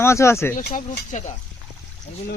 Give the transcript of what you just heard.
মাছও আছে। সব রূপচাঁদা।